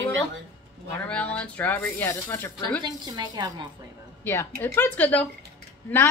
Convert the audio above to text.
Watermelon, strawberry, yeah, just a bunch of fruit. Something to make it have more flavor. Yeah, but it's good though. Not.